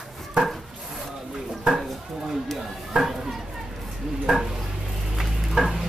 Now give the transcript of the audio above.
啊，那个说一件。